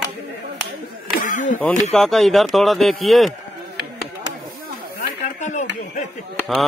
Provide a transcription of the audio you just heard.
सोंधी काका इधर थोड़ा देखिए। हाँ।